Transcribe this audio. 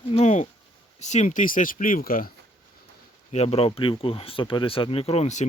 Ну, 7 тисяч плівка. Я брав плівку 150 мікрон, 7.